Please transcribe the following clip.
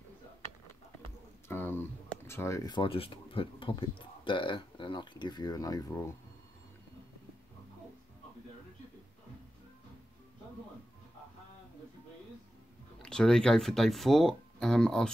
So if I just pop it there, then I can give you an overall. So there you go for day 4. I'll